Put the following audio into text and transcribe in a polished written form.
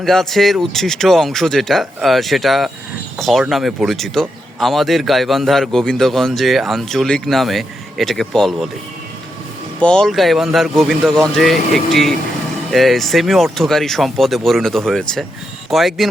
গাছের উচ্ছিষ্ট অংশ যেটা, সেটা খড় নামে পরিচিত। আমাদের গাইবান্ধার গোবিন্দগঞ্জে আঞ্চলিক নামে এটাকে পল বলে। পল গাইবান্ধার গোবিন্দগঞ্জে একটি সেমি অর্থকারী সম্পদে পরিণত হয়েছে। কয়েকদিন।